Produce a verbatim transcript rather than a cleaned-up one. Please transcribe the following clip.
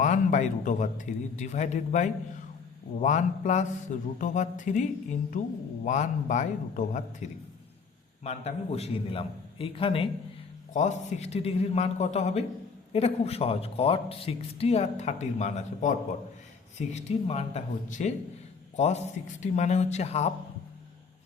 One by root over three divided by one plus root over three into one by root over three. মানটা আমি বসিয়ে নিলাম। এইখানে cos sixty ডিগ্রির মান কত হবে? এটা খুব সহজ। কট সিক্সটি আর থার্টির মান আছে পরপর। সিক্সটির মানটা হচ্ছে, কস সিক্সটি মানে হচ্ছে হাফ।